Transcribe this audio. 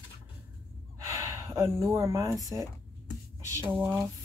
A newer mindset. Show off.